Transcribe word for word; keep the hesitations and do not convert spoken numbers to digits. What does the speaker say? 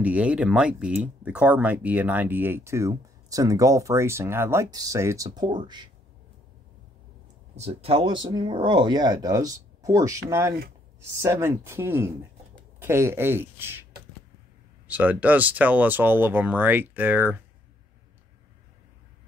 It might be. The car might be a ninety-eight too. It's in the Gulf Racing. I'd like to say it's a Porsche. Does it tell us anywhere? Oh, yeah, it does. Porsche nine seventeen K H. So it does tell us all of them right there.